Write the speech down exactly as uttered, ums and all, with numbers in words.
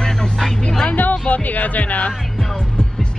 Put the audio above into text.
I'm done with both of you guys right now.